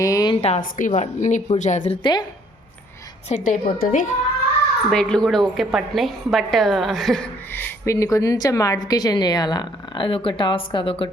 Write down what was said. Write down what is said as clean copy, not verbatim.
Main task. ఇవన్నీ ఇప్పుడు చదివితే సెట్ అయిపోతుంది. బెడ్లు కూడా ఓకే పట్టినాయి, బట్ వీటిని కొంచెం మాడిఫికేషన్ చేయాలా, అదొక టాస్క్, అదొకటి.